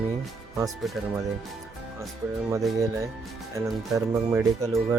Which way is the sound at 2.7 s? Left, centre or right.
Centre.